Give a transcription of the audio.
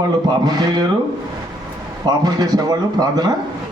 వాళ్ళు పాపం చేయలేరు, పాపం చేసేవాళ్ళు ప్రార్థన.